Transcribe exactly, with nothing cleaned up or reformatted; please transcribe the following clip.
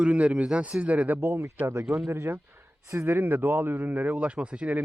Ürünlerimizden sizlere de bol miktarda göndereceğim. Sizlerin de doğal ürünlere ulaşması için elimden